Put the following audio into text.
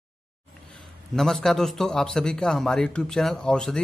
नमस्कार दोस्तों, आप सभी का हमारे YouTube channel औषधि।